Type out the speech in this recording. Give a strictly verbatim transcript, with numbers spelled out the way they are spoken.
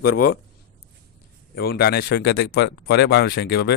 করব এবং ডানের সংখ্যা থেকে পরে বামের সংখ্যা এভাবে।